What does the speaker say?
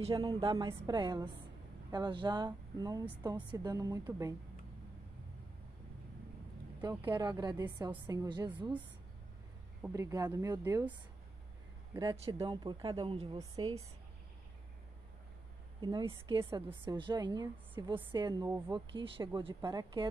Já não dá mais para elas. Elas já não estão se dando muito bem. Então eu quero agradecer ao Senhor Jesus. Obrigado, meu Deus. Gratidão por cada um de vocês. E não esqueça do seu joinha. Se você é novo aqui, chegou de paraquedas,